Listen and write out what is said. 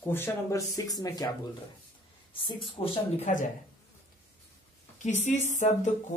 Question number 6 में क्या बोल रहा है, 6 क्वेश्चन लिखा जाए, किसी शब्द को।